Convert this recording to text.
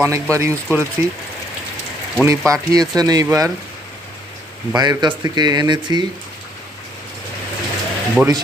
অনেকবার ইউজ করেছি, উনি পাঠিয়েছেন, এইবার ভাইয়ের কাছ থেকে এনেছি। বরিশাল।